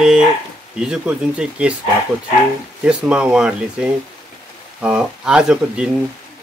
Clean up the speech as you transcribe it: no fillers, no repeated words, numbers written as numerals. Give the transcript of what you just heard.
हिजोको जुन चाहिँ केस भएको थियो त्यसमा उहाँहरूले चाहिँ आजको दिन।